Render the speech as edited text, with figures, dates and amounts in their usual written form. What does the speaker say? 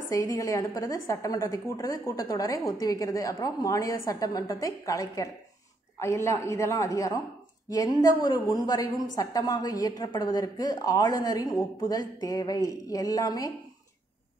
செய்திகளை அனுப்புறது, சட்டமன்றத்தை கூட்டுறது, கூட்டத்தொடரை ஒத்தி வைக்கிறது, அப்புறம் மாநில சட்டமன்றத்தை கலைக்கிறது, எல்லாம் இதெல்லாம் அதிகாரம். எந்த ஒரு முன்வரைவும் சட்டமாக இயற்றப்படுவதற்கு ஆளுநரின் ஒப்புதல் தேவை. எல்லாமே.